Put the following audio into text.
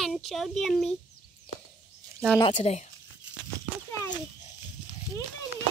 And show them me. No, not today. Okay. Even.